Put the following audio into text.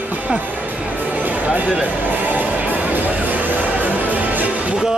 Bence de. Bu kadar.